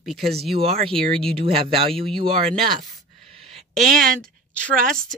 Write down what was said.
Because you are here, you do have value, you are enough. And trust.